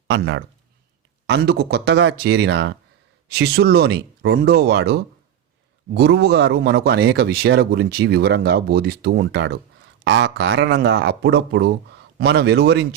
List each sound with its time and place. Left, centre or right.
0.1 s a man's voice: right